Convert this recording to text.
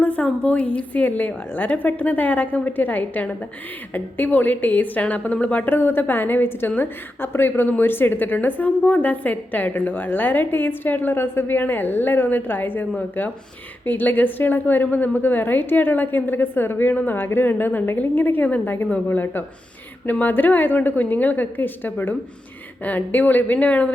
സംഭവം ഈസി അല്ലേ? വളരെ പെട്ടെന്ന് തയ്യാറാക്കാൻ പറ്റിയ ഒരു ഐറ്റമാണത്. അടിപൊളി ടേസ്റ്റാണ്. അപ്പോൾ നമ്മൾ ബട്ടർ തൂത്ത പാനെ വെച്ചിട്ടൊന്ന് അപ്പുറം ഇപ്പുറം ഒന്ന് മുരിച്ചെടുത്തിട്ടുണ്ട്. സംഭവം എന്താ സെറ്റായിട്ടുണ്ട്. വളരെ ടേസ്റ്റി ആയിട്ടുള്ള റെസിപ്പിയാണ്. എല്ലാവരും ഒന്ന് ട്രൈ ചെയ്ത് നോക്കുക. വീട്ടിലെ ഗസ്റ്റുകളൊക്കെ വരുമ്പോൾ നമുക്ക് വെറൈറ്റി ആയിട്ടുള്ളതൊക്കെ എന്തെങ്കിലുമൊക്കെ സെർവ് ചെയ്യണമെന്ന് ആഗ്രഹം ഉണ്ടെന്നുണ്ടെങ്കിൽ ഇങ്ങനെയൊക്കെ ഒന്ന് ഉണ്ടാക്കി നോക്കുള്ളൂ കേട്ടോ. പിന്നെ മധുരമായതുകൊണ്ട് കുഞ്ഞുങ്ങൾക്കൊക്കെ ഇഷ്ടപ്പെടും. അടിപൊളി. പിന്നെ വേണമെന്ന്.